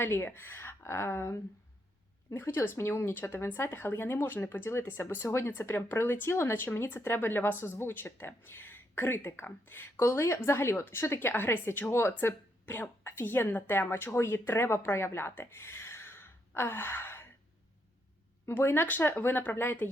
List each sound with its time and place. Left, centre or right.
0.0 s speech: left
18.4 s speech: left